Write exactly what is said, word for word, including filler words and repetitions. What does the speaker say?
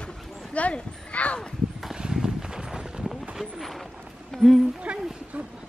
Got it. Ow. Mm.